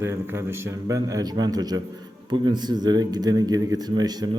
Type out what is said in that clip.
Değerli kardeşlerim, ben Ercüment Hoca. Bugün sizlere gideni geri getirme işlemini